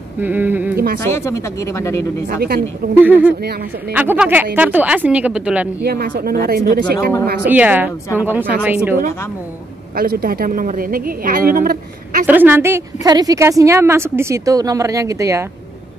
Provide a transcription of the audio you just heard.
Ini masuk. Saya aja minta kiriman dari Indonesia ke Tapi kan sini. Masuk nih, masuk nih. Aku pakai kartu as ini kebetulan. Iya, masuk nomor Indonesia kan masuk. Iya, Hongkong sama Indo. Punya kamu. Kalau sudah ada nomor ini, ya nomor as. Terus nanti verifikasinya masuk di situ nomornya gitu ya.